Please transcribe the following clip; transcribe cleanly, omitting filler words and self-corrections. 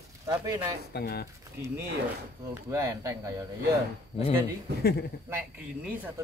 Tapi nek Setengah. Gini ya 12 enteng kayaknya ya. Mas Gandhi, nek gini satu.